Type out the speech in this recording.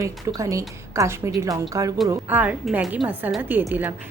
একটুখানি কাশ্মীরি লঙ্কার গুঁড়ো আর ম্যাগি মশলা দিয়ে দিলাম।